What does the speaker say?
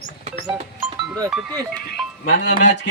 Man of the match.